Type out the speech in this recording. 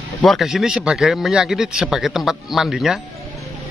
Warga sini sebagai meyakini sebagai tempat mandinya.